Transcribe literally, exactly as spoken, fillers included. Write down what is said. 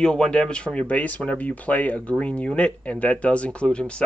Heal one damage from your base whenever you play a green unit, and that does include himself.